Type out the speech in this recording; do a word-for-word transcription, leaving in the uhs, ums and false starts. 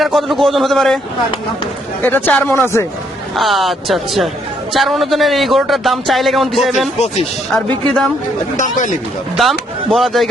এটার কতটুকু ওজন হতে পারে? এটা চার মন আছে। আচ্ছা আচ্ছা, চার মন ওজনের এই গরুটার দাম চাইলে কেমন কি চাইবেন? পঁচিশ। আর বিক্রি দাম? দাম কয় লিবি? দাম বলা যায়।